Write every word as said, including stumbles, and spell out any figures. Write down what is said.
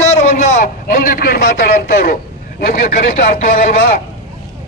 ವಿಚಾರವನ್ನ ಮುಂದಿಟ್ಕೊಂಡು ಮಾತಾಡಂತವ್ರು ನಿಮ್ಗೆ ಕನಿಷ್ಠ ಅರ್ಥವಾಗಲ್ವಾ?